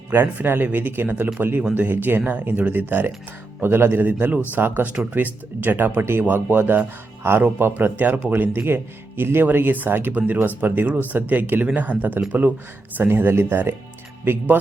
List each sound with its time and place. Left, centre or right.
0.1 s speech: right
8.6 s speech: right
13.0 s speech: right